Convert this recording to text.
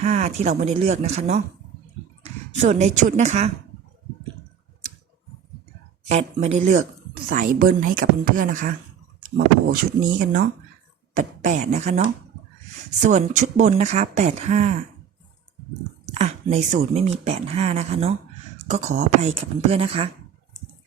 5 ที่เราไม่ได้เลือกนะคะเนาะ ส่วนในชุดนะคะ แอดไม่ได้เลือกสายเบิ้ลให้กับเพื่อนๆนะคะ มาโผล่ชุดนี้กันเนาะ88นะคะเนาะ ส่วนชุดบนนะคะ 85อ่ะในสูตรไม่มี 85 นะคะเนาะก็ขออภัยกับเพื่อนๆนะคะ